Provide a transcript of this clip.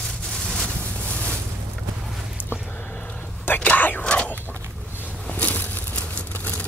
The gyro.